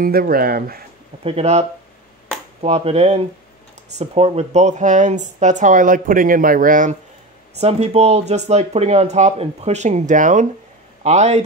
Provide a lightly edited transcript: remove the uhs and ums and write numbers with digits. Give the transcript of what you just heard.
The RAM. I pick it up, plop it in, support with both hands. That's how I like putting in my RAM. Some people just like putting it on top and pushing down. I